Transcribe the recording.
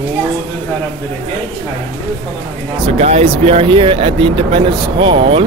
모든 사람들에게 자유를 선언한다. So guys, we are here at the Independence Hall.